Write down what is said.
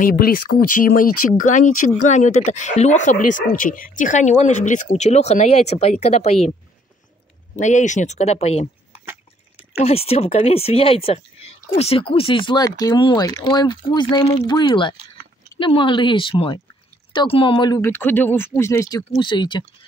Мои блескучие, мои чигани, чигани. Вот это Леха блескучий, Тихоненыш блескучий. Леха, на яйца когда поем? На яичницу когда поем? Ой, Степка весь в яйцах. Куся, куся, сладкий мой. Ой, вкусно ему было. Да, малыш мой. Так мама любит, когда вы вкусности кусаете.